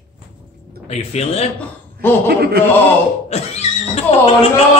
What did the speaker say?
Are you feeling it? Oh no! Oh no!